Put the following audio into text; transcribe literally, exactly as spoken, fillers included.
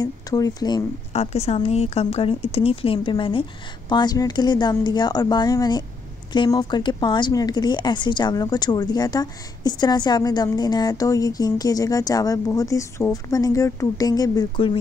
थोड़ी फ्लेम आपके सामने ये कम कर रही हूँ, इतनी फ्लेम पे मैंने पाँच मिनट के लिए दम दिया और बाद में मैंने फ्लेम ऑफ करके पाँच मिनट के लिए ऐसे चावलों को छोड़ दिया था। इस तरह से आपने दम देना है तो यकीन कीजिएगा चावल बहुत ही सॉफ्ट बनेंगे और टूटेंगे बिल्कुल भी।